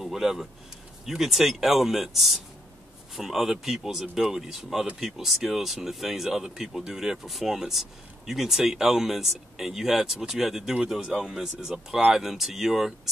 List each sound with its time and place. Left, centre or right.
0.0 s speech: centre